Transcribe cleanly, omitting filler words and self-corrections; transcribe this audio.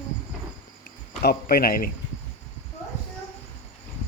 เอาไปไหนนี่